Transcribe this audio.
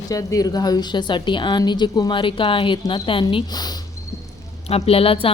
दीर्घ आयुष्यासाठी आणि जे कुमारिका आहेत ना, त्यांनी आपल्याला.